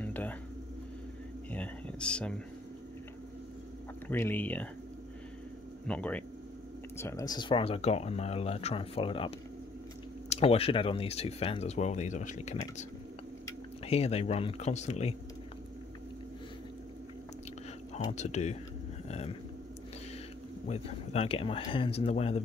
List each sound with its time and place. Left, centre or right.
0.0 s a sound: centre
1.5 s speech: centre
4.1 s speech: centre
5.9 s speech: centre
10.3 s speech: centre
17.9 s speech: left
20.6 s speech: left